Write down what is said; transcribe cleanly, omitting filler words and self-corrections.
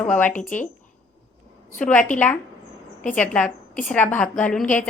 वाटीचे सुरुवातीला त्याच्यातला तिसरा भाग घालून घ्यायचा.